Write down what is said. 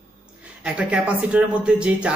একটা ক্যাপাসিটরের মধ্যে যে